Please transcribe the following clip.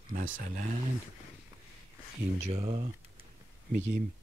مثلا اینجا می‌گیم.